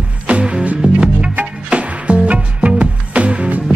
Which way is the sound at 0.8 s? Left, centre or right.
Right.